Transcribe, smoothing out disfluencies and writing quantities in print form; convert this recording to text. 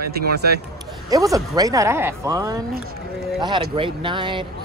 Anything you want to say? It was a great night. I had fun. I had a great night.